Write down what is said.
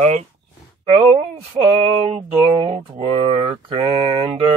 Cell phone don't work and.